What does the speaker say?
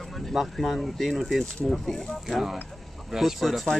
Macht man den und den Smoothie. Genau. Ja? Kurze 2